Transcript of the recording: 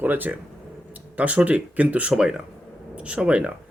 করেছে, তা সঠিক, কিন্তু সবাই না, সবাই না।